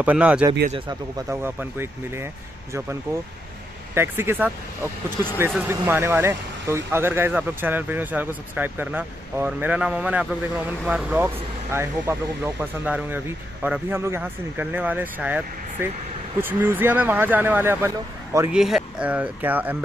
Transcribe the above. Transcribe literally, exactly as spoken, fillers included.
अपन ना अजय भैया, जैसा आप लोगों को पता होगा, अपन को एक मिले हैं जो अपन को टैक्सी के साथ और कुछ कुछ प्लेसेस भी घुमाने वाले हैं। तो अगर गाइज आप लोग चैनल पर चैनल को सब्सक्राइब करना। और मेरा नाम अमन है, आप लोग देख रहे हो Aman Kumar blogs. I hope आप लोग को ब्लॉग पसंद आ रहे होंगे अभी। और अभी हम लोग यहाँ से निकलने वाले हैं, शायद से कुछ म्यूजियम है वहाँ जाने वाले हैं अपन लोग। और ये है आ, क्या।